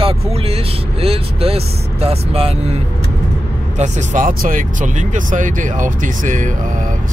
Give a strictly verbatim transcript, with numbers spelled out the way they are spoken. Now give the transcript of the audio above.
Cool ist, ist das, dass man, dass das Fahrzeug zur linken Seite auch diese äh,